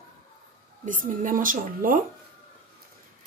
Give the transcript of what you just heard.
بسم الله ما شاء الله.